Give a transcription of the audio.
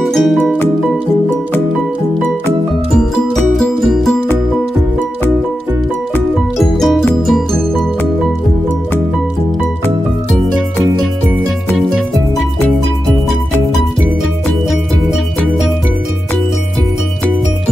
(no speech)